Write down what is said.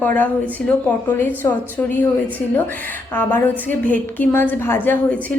করা হয়েছিল, পটলের চচ্চড়ি হয়েছিল, আবার হচ্ছে ভেটকি মাছ ভাজা হয়েছিল।